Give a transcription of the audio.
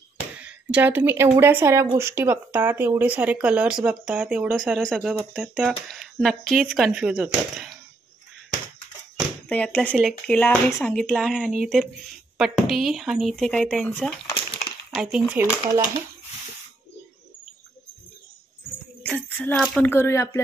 जेव्हा तुम्ही एवढ्या साऱ्या गोष्टी बघतात, एवढे सारे कलर्स बघतात, एवढं सारं सगळं बघतात, त्या नक्कीच कन्फ्यूज होतात. तर यातला सिलेक्ट केला आहे, सांगितलं आहे. आणि इथे पट्टी आणि इथे काही त्यांचं I think Fevicol आहे. तर चला आपण करूया आपल्या.